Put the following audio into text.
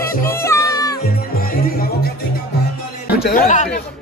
Muchas gracias.